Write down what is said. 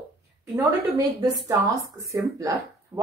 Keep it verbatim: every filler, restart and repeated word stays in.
In order to make this task simpler,